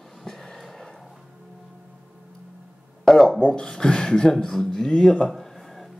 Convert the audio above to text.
Alors, bon, tout ce que je viens de vous dire,